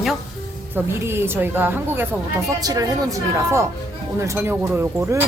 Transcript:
그래서 미리 저희가 한국에서부터 서치를 해놓은 집이라서 오늘 저녁으로 요거를.